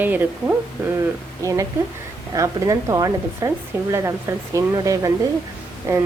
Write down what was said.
இருக்கும். எனக்கு அப்படி தான் தோணுது ஃப்ரெண்ட்ஸ். இவ்வளோ தான் ஃப்ரெண்ட்ஸ் என்னுடைய வந்து.